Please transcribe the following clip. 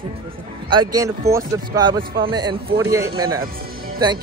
I gained 4 subscribers from it in 48 minutes. Thank you.